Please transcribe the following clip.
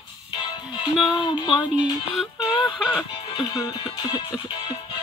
No, buddy.